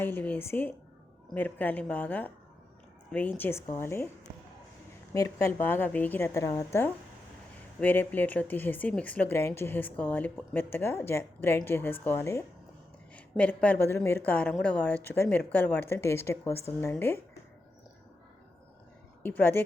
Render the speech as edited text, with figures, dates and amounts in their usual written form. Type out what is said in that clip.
Oil వేసి మిరపకాయలని బాగా వేయించేసుకోవాలి. మిరపకాయలు బాగా వేగిన తర్వాత వేరే ప్లేట్లో తీసేసి మిక్సీలో గ్రైండ్ చేసేసుకోవాలి. మెత్తగా గ్రైండ్ చేసేసుకోవాలి. మిరపకాయల బదులు మీరు కారం కూడా వాడచ్చు, కానీ మిరపకాయలు వాడితే టేస్ట్ ఎక్కువ వస్తుందండి. ఇప్పుడు అదే.